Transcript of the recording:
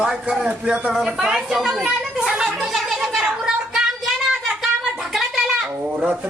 काय करणार पियातडाला काय सांगू? बायांच्या नवरे आले तर चला, त्याच्या जरा उरावर काम द्या ना, जरा काम ढकला त्याला. अहो, रात्री.